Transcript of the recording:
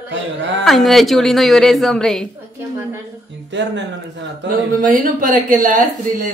Está llorando. Ay, no, de Chuli, no llores, hombre. Hay que amarrarlo. Internenlo en el sanatorio. No, me imagino para que la Astrid le